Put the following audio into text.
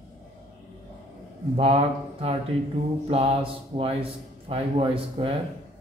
ভাগ 32 plus y 5y square।